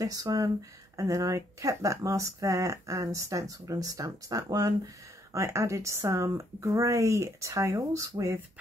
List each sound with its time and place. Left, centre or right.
0.0 s speech: right